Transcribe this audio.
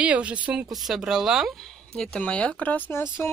Я уже сумку собрала. Это моя красная сумка.